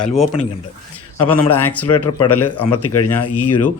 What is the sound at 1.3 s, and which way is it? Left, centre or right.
Speech, centre.